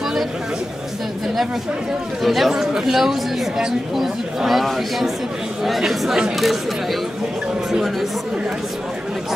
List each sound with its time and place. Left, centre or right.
2.2 s speech: centre